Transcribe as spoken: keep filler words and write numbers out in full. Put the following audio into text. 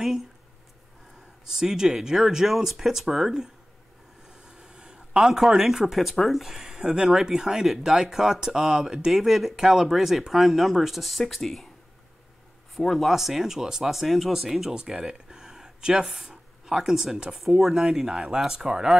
C J, Jared Jones, Pittsburgh. On-card ink for Pittsburgh. And then right behind it, die cut of David Calabrese, prime numbers to sixty for Los Angeles. Los Angeles Angels get it. Jeff Hawkinson to four ninety-nine. Last card. All right.